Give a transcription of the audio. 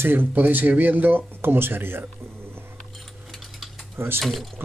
Podéis ir viendo cómo se haría. Así.